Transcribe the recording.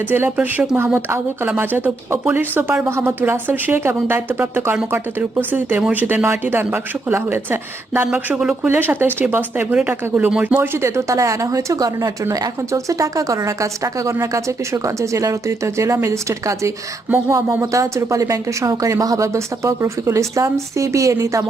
জেলা প্রশাসক মোহাম্মদ আবুল কালাম আজাদ ও police super Mohammad Rasel Sheikh এবং দায়িত্বপ্রাপ্ত কর্মকর্তাদের উপস্থিতিতে মসজিদের ৯টি দানবাক্স খোলা হয়েছে। দানবাক্সগুলো খুলে ২৭টি বস্তায় ভরে টাকাগুলো মসজিদে দোতলায় আনা হয়েছে গণনার জন্য। এখন চলছে টাকা গণনা কাজ। টাকা গণনার কাজে কিশোরগঞ্জ জেলার অতিরিক্ত জেলা ম্যাজিস্ট্রেট কাজী মহুয়া মমতাজ, রূপালী ব্যাংকের সহকারী মহাব্যবস্থাপক রফিকুল ইসলাম, সিবিএ নিতা।